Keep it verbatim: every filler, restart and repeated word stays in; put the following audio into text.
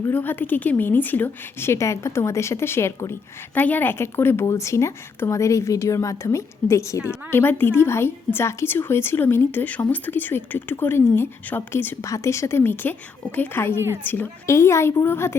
আইবুড়ো ভাতে কী কী মেনু ছিল সেটা একবার তোমাদের সাথে শেয়ার করি, তাই আর এক এক করে বলছি না, তোমাদের এই ভিডিওর মাধ্যমে দেখিয়ে দিই। এবার দিদি ভাই যা কিছু হয়েছিল মেনুতে সমস্ত কিছু একটু একটু করে নিয়ে সব কিছু ভাতের সাথে মেখে ওকে খাইয়ে দিচ্ছিল। এই আইবুড়ো ভাতে।